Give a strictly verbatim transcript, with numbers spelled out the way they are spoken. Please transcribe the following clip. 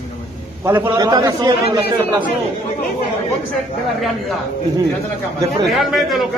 ¿Cuáles fueron las razones por las que se aplazó? De la realidad. Realmente lo que